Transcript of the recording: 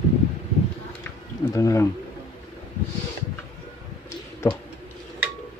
Ito na lang. Ito.